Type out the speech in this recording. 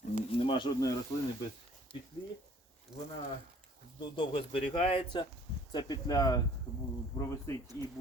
Нема жодної рослини без петлі. Вона довго зберігається. Ця петля провисить і.